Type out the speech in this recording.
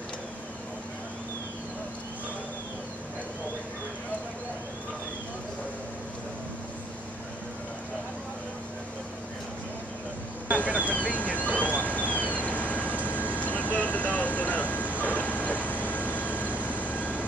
Back at a convenience store. I'm gonna close the doors for now.